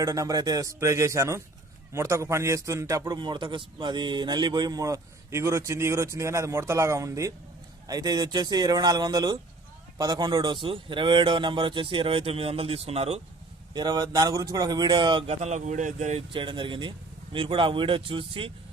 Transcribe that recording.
7వ నెంబర్ అయితే స్ప్రే చేశాను. ముడతకు పని చేస్తుంటప్పుడు ముడతకు అది నల్లిపోయి ఇగురు వచ్చింది కానీ అది ముడతలాగా ఉంది. అయితే ఇది వచ్చేసి 2400 11వ డోసు. 27వ నెంబర్ వచ్చేసి 2900 తీసుకున్నారు. దాని గురించి కూడా ఒక వీడియో గతంలో ఒక వీడియో చేయడం జరిగింది. మీరు కూడా ఆ వీడియో చూసి.